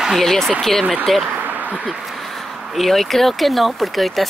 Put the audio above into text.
Y él ya se quiere meter. Y hoy creo que no, porque ahorita.